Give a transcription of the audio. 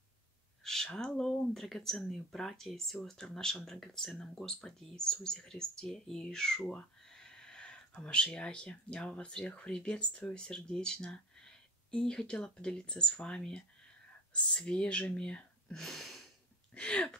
Шалом, драгоценные братья и сестры в нашем драгоценном Господе Иисусе Христе Иешуа Хамашиахе. Я вас всех приветствую сердечно и хотела поделиться с вами свежими, в